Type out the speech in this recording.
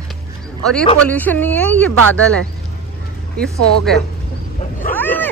और ये पोल्यूशन नहीं है, ये बादल है, ये फॉग है।